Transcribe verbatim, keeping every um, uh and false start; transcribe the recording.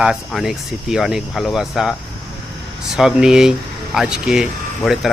অনেক স্মৃতি, অনেক ভালোবাসা, সব নিয়েই আজকে ভোরে।